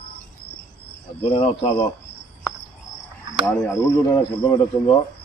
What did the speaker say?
అద్దునైనా వచ్చాదో దాని అడుగులు చూడైనా శబ్దం పెట్టొస్తుందో.